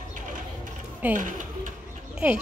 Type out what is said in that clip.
Eh.